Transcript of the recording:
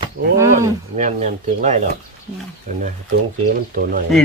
โอ้นี่แม่นแม่นถึงไล่แล้ว นั่นนะตัวหนังสือมันตัวน้อย